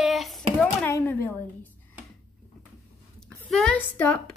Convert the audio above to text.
Their throw and aim abilities. First up